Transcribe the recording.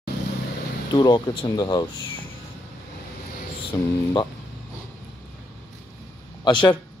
Two rockets in the house. Simba. Ashar.